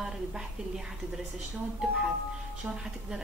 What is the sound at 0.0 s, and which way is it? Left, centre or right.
Speech, centre.